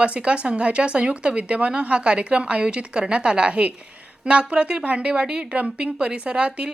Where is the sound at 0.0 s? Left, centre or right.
Right.